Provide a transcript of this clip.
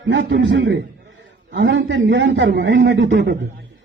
ನಾ ತುಂಬಿಸಿಲ್ರಿ. ಅದರಂತೆ ನಿರಂತರ ಐನಮಡ್ಡಿ ತೋಟದ್ದು.